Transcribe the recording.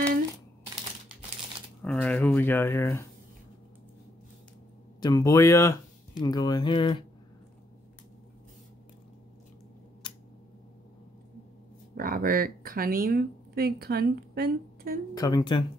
All right, who we got here? Doumbouya. You can go in here. Robert Covington. Covington.